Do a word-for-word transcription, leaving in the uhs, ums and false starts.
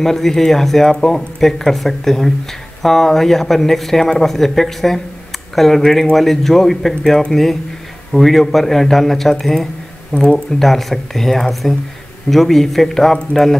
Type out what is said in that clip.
मर्ज़ी है, यहाँ से आप पिक कर सकते हैं। हाँ, यहाँ पर नेक्स्ट है हमारे पास इफेक्ट्स हैं, कलर ग्रेडिंग वाले। जो इफेक्ट भी आप अपनी वीडियो पर डालना चाहते हैं वो डाल सकते हैं। यहाँ से जो भी इफ़ेक्ट आप डालना।